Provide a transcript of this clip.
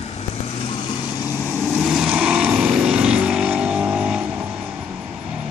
(no speech)